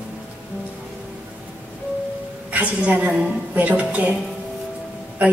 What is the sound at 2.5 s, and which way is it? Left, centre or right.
A woman's voice, right.